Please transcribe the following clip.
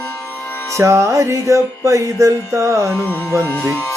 ശാരിക പൈതൽ താനും വന്ദിച്ചു.